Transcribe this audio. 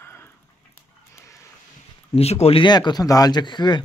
निशु, कौली देआं इक, उत्थों दाल चक्खगे।